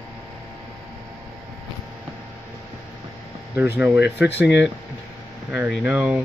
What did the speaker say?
There's no way of fixing it. I already know.